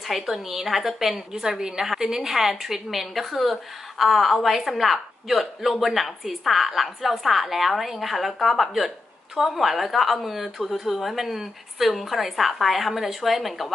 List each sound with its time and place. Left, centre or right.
0.1 s a woman's voice: centre